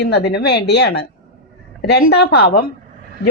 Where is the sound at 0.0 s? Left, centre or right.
Left.